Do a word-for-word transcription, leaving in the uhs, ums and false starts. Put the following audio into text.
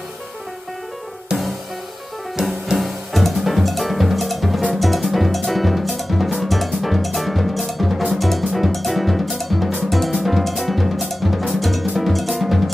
(no speech)